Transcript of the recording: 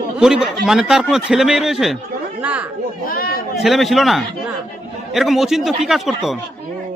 পরিবার মানে তার কোনো ছেলে মেয়ে রয়েছে? না। ছেলে মেয়ে ছিল না? না। এরকম অচিন্ত কি কাজ করতো?